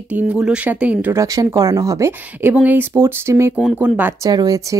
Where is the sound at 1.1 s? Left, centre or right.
Right.